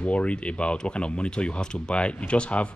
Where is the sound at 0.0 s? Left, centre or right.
Left.